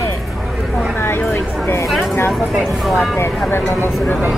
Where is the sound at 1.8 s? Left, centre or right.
Centre.